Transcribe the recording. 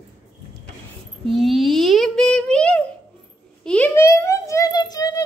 ये बेबी, ये बेबी, चलो चलो।